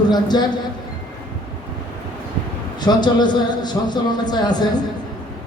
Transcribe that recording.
রাজ্জাক। সঞ্চালনায় আছেন।